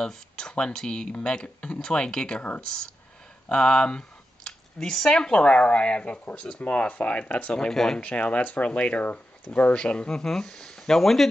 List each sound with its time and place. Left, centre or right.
0.0 s speech: centre
7.5 s speech: centre
8.0 s speech: left; by 11.2 s centre